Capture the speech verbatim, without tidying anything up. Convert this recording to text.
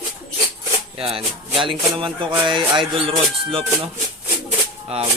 Yan. Galing pa naman to kay Idol Rod Slope, no? Ah,